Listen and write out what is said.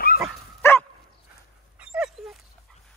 (no speech)